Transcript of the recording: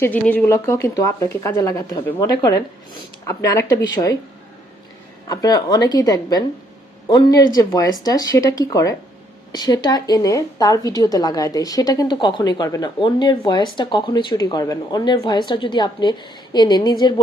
সেই জিনিসগুলোকেও কিন্তু আপনাকে কাজে লাগাতে হবে। মনে করেন আপনি আরেকটা বিষয়, আপনারা অনেকেই দেখবেন অন্যের যে ভয়েসটা সেটা কি করে, সেটা এনে তার ভিডিওতে লাগায় দেয়। সেটা কিন্তু কখনোই করবে না। অন্যের ভয়েসটা কখনোই চুরি করবেন না। অন্যের ভয়েসটা যদি আপনি এনে নিজের